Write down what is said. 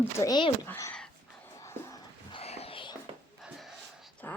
Дивно.